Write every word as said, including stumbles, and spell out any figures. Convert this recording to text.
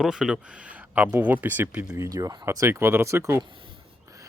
Профілю або в описі під відео. А цей квадроцикл.